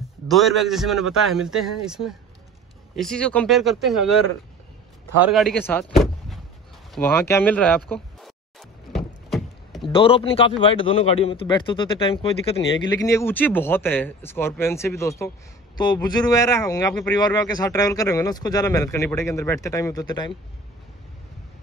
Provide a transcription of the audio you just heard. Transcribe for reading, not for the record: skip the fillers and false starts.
दो एयरबैग जैसे मैंने बताया मिलते हैं इसमें। इसी को कंपेयर करते हैं अगर थार गाड़ी के साथ, वहाँ क्या मिल रहा है आपको। डोर ओपनिंग काफ़ी वाइड है दोनों गाड़ियों में, तो बैठते उतरते टाइम कोई दिक्कत नहीं आएगी, लेकिन ये ऊंची बहुत है स्कॉर्पियन से भी दोस्तों। तो बुजुर्ग वगैरह होंगे आपके परिवार में, आपके साथ ट्रैवल कर रहे होंगे ना, उसको ज़्यादा मेहनत करनी पड़ेगी अंदर बैठते टाइम उतरते टाइम।